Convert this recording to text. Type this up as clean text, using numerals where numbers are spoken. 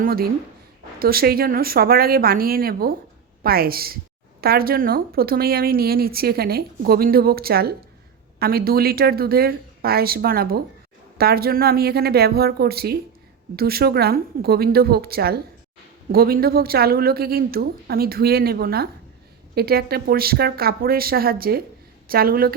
জন্মদিন, তো সেই জন্য সবার আগে বানিয়ে নেব পায়েস। তার জন্য প্রথমেই আমি নিয়ে নিচ্ছি এখানে গোবিন্দভোগ চাল। আমি 2 লিটার দুধের পায়েস বানাবো, তার জন্য আমি এখানে ব্যবহার করছি 200 গ্রাম গোবিন্দভোগ চাল। গোবিন্দভোগ চালগুলোকে কিন্তু আমি ধুয়ে নেব না, এটা একটা পরিষ্কার কাপড়ের সাহায্যে চালগুলোকে।